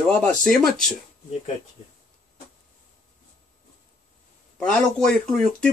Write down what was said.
જવાબ આ સેમ જ છે. એક જ છે. પણ આ લોકો એટલું યુક્તિ.